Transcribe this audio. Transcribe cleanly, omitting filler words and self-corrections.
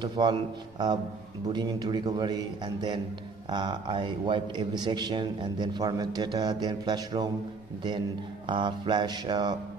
Of all, booting into recovery, and then I wiped every section, and then format data, then flash ROM, then flash.